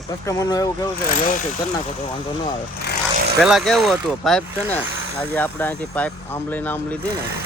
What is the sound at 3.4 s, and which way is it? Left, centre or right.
Speech, centre.